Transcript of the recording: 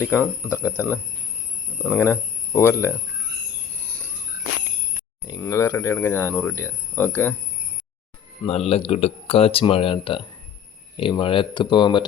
അതൊക്കെ തന്നെ. അപ്പം അങ്ങനെ പോവല്ലേ? നിങ്ങൾ റെഡിയാണെങ്കിൽ ഞാനും റെഡിയാണ്. ഓക്കെ, നല്ല കിടുക്കാച്ചി മഴയാണ് കേട്ടോ. ഈ മഴയത്ത് പോകാൻ പറ്റുന്ന.